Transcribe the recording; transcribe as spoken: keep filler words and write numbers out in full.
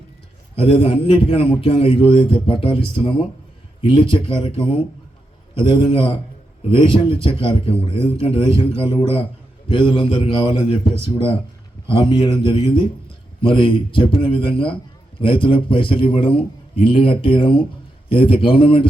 అదేవిధంగా అన్నిటికన్నా ముఖ్యంగా ఈరోజు అయితే పట్టాలు ఇస్తున్నామో ఇల్లు ఇచ్చే కార్యక్రమం, అదేవిధంగా రేషన్లు ఇచ్చే కార్యక్రమం కూడా. ఎందుకంటే రేషన్ కార్డులు కూడా పేదలందరూ కావాలని చెప్పేసి కూడా హామీ ఇవ్వడం జరిగింది. మరి చెప్పిన విధంగా రైతులకు పైసలు ఇవ్వడము, ఇల్లు కట్టేయడము, ఏదైతే గవర్నమెంట్.